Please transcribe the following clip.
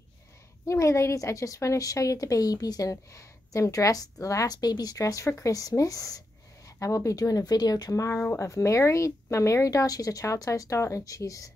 Anyway, ladies, I just want to show you the babies and them dressed, the last baby's dressed for Christmas. I will be doing a video tomorrow of Mary, my Mary doll. She's a child-sized doll, and she's